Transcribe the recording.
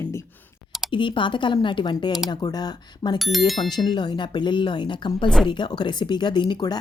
ఇది పాతకాలం నాటి వంటే అయినా కూడా మనకి ఏ ఫంక్షన్లో అయినా పెళ్ళిళ్ళలో అయినా కంపల్సరీగా ఒక రెసిపీగా దీన్ని కూడా.